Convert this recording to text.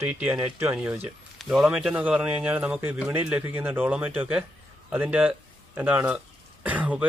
Treat ചെയ്യാൻ ഏറ്റവും അനുയോജ്യം. ഡോളമൈറ്റ് എന്നൊക്കെ പറഞ്ഞു കഴിഞ്ഞാൽ നമുക്ക് വിപണിയിൽ ലഭിക്കുന്ന ഡോളമൈറ്റൊക്കെ അതിൻ്റെ എന്താണ്.